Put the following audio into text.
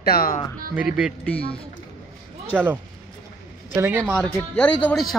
मेरी बेटी, चलो चलेंगे मार्केट। यार ये तो बड़ी।